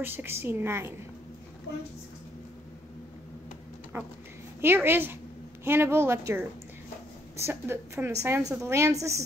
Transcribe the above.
469. Oh, here is Hannibal Lecter from the Silence of the Lambs. This is